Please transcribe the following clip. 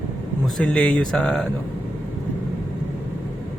Musileo sa ano.